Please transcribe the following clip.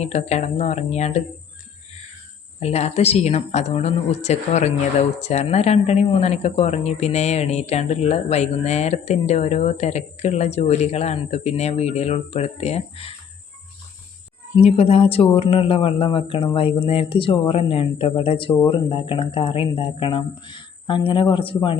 കേട്ടോ. കിടന്നുറങ്ങിയാണ്ട് വല്ലാത്ത ക്ഷീണം. അതുകൊണ്ടൊന്ന് ഉച്ചക്ക് ഉറങ്ങിയതാണ്. ഉച്ച പറഞ്ഞാൽ 2 മണി 3 മണിക്കൊക്കെ ഉറങ്ങി. പിന്നെ എണീറ്റാണ്ടുള്ള വൈകുന്നേരത്തിന്റെ ഓരോ തിരക്കുള്ള ജോലികളാണ് കേട്ടോ പിന്നെ വീഡിയോയിൽ ഉൾപ്പെടുത്തിയത്. ഇനിയിപ്പോൾ ഇതാ ചോറിനുള്ള വെള്ളം വെക്കണം. വൈകുന്നേരത്ത് ചോറ് തന്നെയാണ് കേട്ടോ ഇവിടെ. ചോറുണ്ടാക്കണം, കറി ഉണ്ടാക്കണം, അങ്ങനെ കുറച്ച് പണി.